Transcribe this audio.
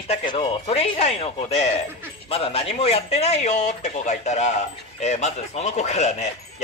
いたけど、それ以外の子でまだ何もやってないよって子がいたら、まずその子からね。